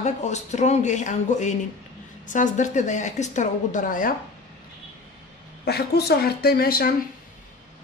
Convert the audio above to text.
Adag oo strong ah, aan go-eynin. Saas darteed ayaa extra ugu darayaa. Waxaa kuusoo hartay meeshan.